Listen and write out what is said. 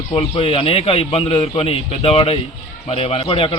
కోల్పోయి అనేక ఇబ్బందులు ఎదుర్కొని పెద్దవాడై మరి అక్కడ.